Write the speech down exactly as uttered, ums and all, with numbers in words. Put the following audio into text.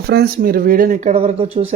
Friends, మీరు వీడియోని ఇక్కడ వరకు చూసారు.